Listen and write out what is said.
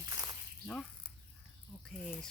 เนาะ โอเค